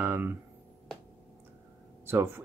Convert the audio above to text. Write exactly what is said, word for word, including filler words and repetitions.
Um, so if,